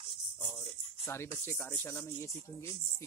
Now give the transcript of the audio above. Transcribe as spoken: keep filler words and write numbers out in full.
और सारे बच्चे कार्यशाला में ये सीखेंगे कि।